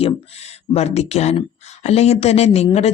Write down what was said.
വർദ്ധിക്കാനും അല്ലെങ്കിൽ തന്നെ നിങ്ങളുടെ.